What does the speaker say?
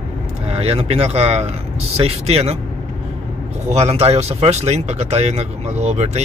Yan ang pinaka safety, ano. Kukuha lang tayo sa first lane pagka tayo mag-overtake.